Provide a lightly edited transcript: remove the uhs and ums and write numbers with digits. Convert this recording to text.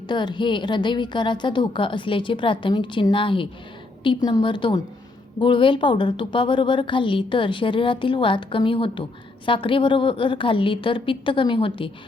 तर हे हृदयविकाराचा धोका असल्याचे प्राथमिक चिन्ह आहे. टीप नंबर 2, गुळवेल पावडर तुपाबरोबर खाल्ली तर शरीरातील वात कमी होतो. साखरेबरोबर खाल्ली तर पित्त कमी होते.